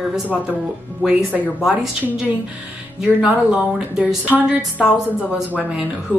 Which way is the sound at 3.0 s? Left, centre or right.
Centre.